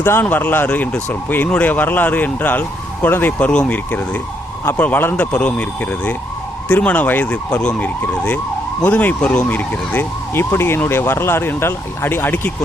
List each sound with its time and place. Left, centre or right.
0.0 s speech: left
3.5 s speech: centre
4.8 s speech: left